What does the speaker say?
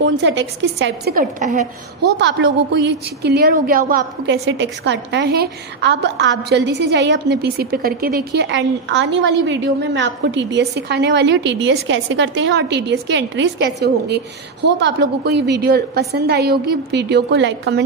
कौन सा टैक्स किस टाइप से कटता है। होप आप लोगों को ये क्लियर हो गया होगा आपको कैसे टैक्स काटना है। अब आप जल्दी से जाइए अपने पीसी पे करके देखिए। एंड आने वाली वीडियो में मैं आपको टीडीएस सिखाने वाली हूँ, टीडीएस कैसे करते हैं और टीडीएस की एंट्रीज कैसे होंगी। होप आप लोगों को ये वीडियो पसंद आई होगी। वीडियो को लाइक कमेंट।